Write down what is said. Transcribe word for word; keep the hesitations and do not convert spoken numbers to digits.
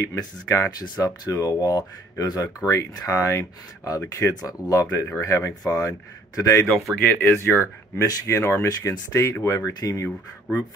Missus Gonchis up to a wall. It was a great time. Uh, the kids loved it. They were having fun. Today, don't forget, is your Michigan or Michigan State, whoever team you root